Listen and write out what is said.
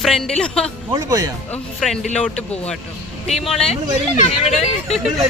ഫ്രണ്ടിലോട്ട് പോവാട്ടോ. ടീമോളെ എവിടെ?